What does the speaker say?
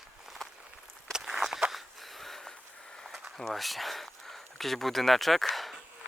Właśnie. Jakiś budyneczek.